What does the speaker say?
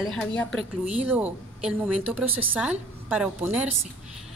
Les había precluido el momento procesal para oponerse.